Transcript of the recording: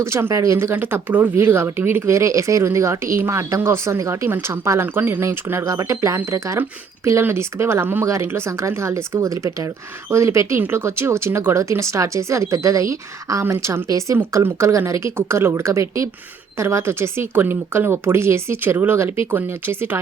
ఎందుకు చంపాడు? ఎందుకంటే తప్పుడోడు వీడు కాబట్టి, వీడికి వేరే ఎఫ్ఐఆర్ ఉంది కాబట్టి, ఈమె అడ్డంగా వస్తుంది కాబట్టి ఈమెను చంపాలనుకొని నిర్ణయించుకున్నాడు. కాబట్టి ప్లాన్ ప్రకారం పిల్లల్ని తీసుకుపోయి వాళ్ళ అమ్మమ్మ గారి ఇంట్లో సంక్రాంతి హాలిడేస్కి వదిలిపెట్టాడు. వదిలిపెట్టి ఇంట్లోకి వచ్చి ఒక చిన్న గొడవ తిని స్టార్ట్ చేసి అది పెద్దదయ్యి ఆమెను చంపేసి ముక్కలు ముక్కలుగా నరికి కుక్కర్లో ఉడకబెట్టి, తర్వాత వచ్చేసి కొన్ని ముక్కలను పొడి చేసి చెరువులో కలిపి, కొన్ని వచ్చేసి.